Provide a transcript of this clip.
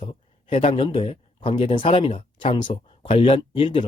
해당 연도에 관계된 사람이나 장소, 관련 일들을.